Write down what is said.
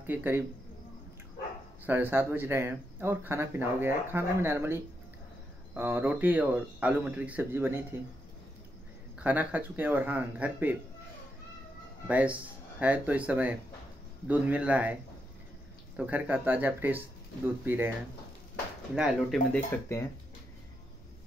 के करीब 7:30 बज रहे हैं और खाना पीना हो गया है। खाना में नॉर्मली रोटी और आलू मटर की सब्ज़ी बनी थी। खाना खा चुके हैं। और हाँ, घर पे भैंस है तो इस समय दूध मिल रहा है, तो घर का ताज़ा फ्रेश दूध पी रहे हैं। मिला है लोटे में, देख सकते हैं।